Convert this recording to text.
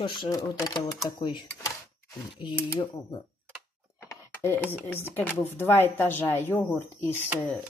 Вот это вот такой, как бы в два этажа йогурт из